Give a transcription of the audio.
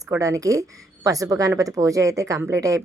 చేసుకోవడానికి పసుపు గణపతి పూజ అయితే కంప్లీట్.